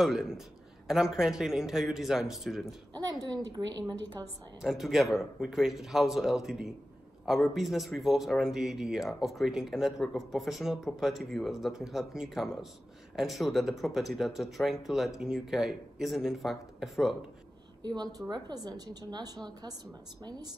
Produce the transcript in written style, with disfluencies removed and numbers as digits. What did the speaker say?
Poland, and I'm currently an interior design student. And I'm doing a degree in medical science. And together, we created Houzo Ltd. Our business revolves around the idea of creating a network of professional property viewers that can help newcomers ensure that the property that they're trying to let in UK isn't in fact a fraud. We want to represent international customers, mainly.